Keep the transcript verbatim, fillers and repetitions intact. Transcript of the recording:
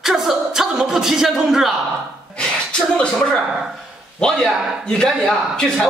这次他怎么不提前通知啊？哎呀，这弄的什么事儿？王姐，你赶紧啊去财。